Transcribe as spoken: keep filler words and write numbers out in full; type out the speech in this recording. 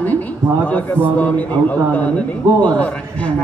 భాగస్వామిని అవుతానని గోరక్షణ.